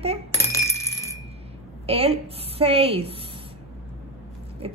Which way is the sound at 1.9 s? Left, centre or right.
Centre.